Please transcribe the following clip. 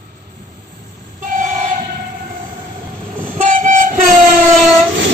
(no speech)